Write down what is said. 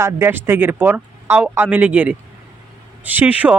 দেশ ত্যাগের পর আওয়ামী লীগের শীর্ষ।